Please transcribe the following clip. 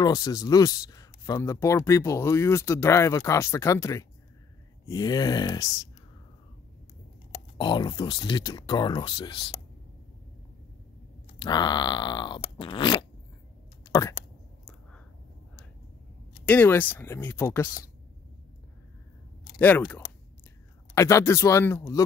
Carloses loose from the poor people who used to drive across the country. Yes. All of those little Carloses. Okay. Anyways, let me focus. There we go. I thought this one looked